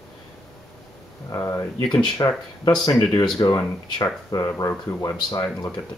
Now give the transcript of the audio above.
You can check, best thing to do is go and check the Roku website and look at the